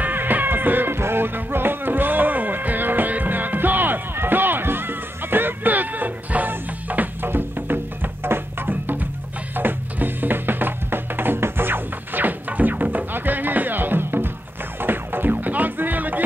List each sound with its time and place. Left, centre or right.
0.0 s music: right